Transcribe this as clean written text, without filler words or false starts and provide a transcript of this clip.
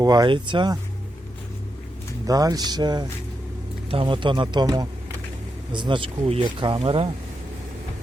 Відбувається. Далі там ото на тому значку є камера.